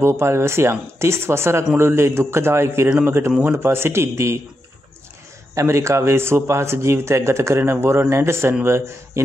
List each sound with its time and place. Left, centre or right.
0.0 s speech: right
5.5 s speech: right